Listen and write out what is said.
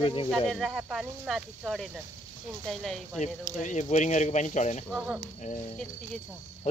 निकालेर राखे पानी माथि चढेन सिँचाइलाई भनेर। ए बोरिङ गरेको पानी चढेन? त्यत्तिकै छ।